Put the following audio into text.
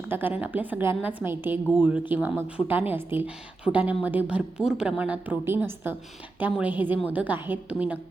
कारण आपल्या सगळ्यांनाच माहिती आहे, गूळ किंवा मग फुटाणे असतील, फुटाण्यामध्ये भरपूर प्रमाणात प्रोटीन असतं. त्यामुळे हे जे मोदक आहेत तुम्ही नक्की.